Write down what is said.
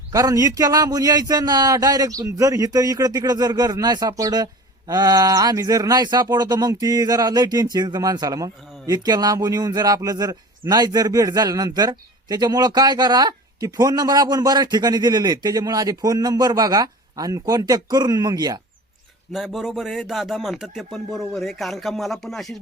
कारण इतक्या लांबून यायचं ना डायरेक्ट, जर इथं इकडं तिकडं जर घर नाही सापडलं, आम्ही जर नाही सापडलो तर मग ती जरा लय टेन्शन येतं माणसाला. मग इतक्या लांबून येऊन जर आपलं जर नाही जर भेट झाल्यानंतर, त्याच्यामुळं काय करा की फोन नंबर आपण बऱ्याच ठिकाणी दिलेले आहेत, त्याच्यामुळे आधी फोन नंबर बघा आणि कॉन्टॅक्ट करून मग या. नाही, बरोबर आहे, दादा म्हणतात ते पण बरोबर आहे, कारण का मला पण अशीच.